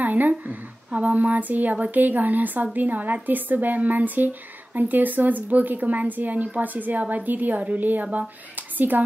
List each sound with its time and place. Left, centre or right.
0.0 s a woman's voice: right